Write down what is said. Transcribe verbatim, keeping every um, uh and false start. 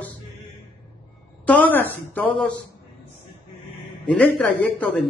Todas y todos en el trayecto del